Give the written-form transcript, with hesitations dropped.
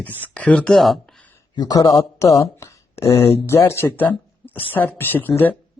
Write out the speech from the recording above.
Kırdığı an, yukarı attığı an gerçekten sert bir şekilde.